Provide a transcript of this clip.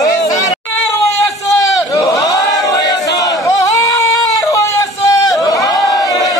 YSR! Johar YSR!